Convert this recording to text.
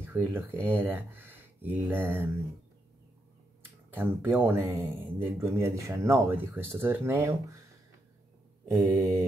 Quello che era il campione del 2019 di questo torneo. E